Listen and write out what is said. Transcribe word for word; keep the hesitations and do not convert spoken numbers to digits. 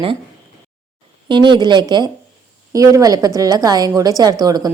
ഇനി ഇതിലേക്ക് ഈ ഒരു വലുപ്പത്തിലുള്ള കായം കൂടെ ചേർത്ത് കൊടുക്കുന്നു.